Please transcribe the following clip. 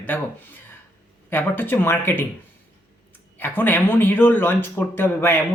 দেখো, ব্যাপারটা হচ্ছে মার্কেটিং। এখন এমন হিরো লঞ্চ করতে হবে বা এমন।